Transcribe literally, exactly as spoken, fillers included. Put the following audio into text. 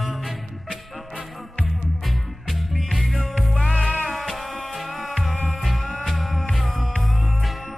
Me no want.